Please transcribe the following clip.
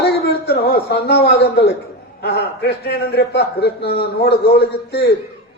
ಬೀಳ್ತಾನೋ ಸಣ್ಣವಾಗಂದಳಕ್ಕೆ. ಕೃಷ್ಣ ಏನಂದ್ರಪ್ಪ? ಕೃಷ್ಣನ ನೋಡು ಗೌಳಿಗಿತ್ತಿ.